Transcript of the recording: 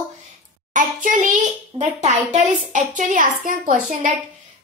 Actually, the title is actually asking a question that